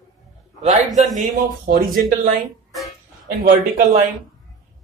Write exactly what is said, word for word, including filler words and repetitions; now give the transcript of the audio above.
Write the name of horizontal line and vertical line.